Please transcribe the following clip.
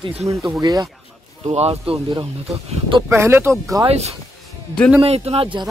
30 minute हो गया, तो आज तो अंधेरा होना था। तो पहले तो गाइस दिन में इतना ज़्यादा।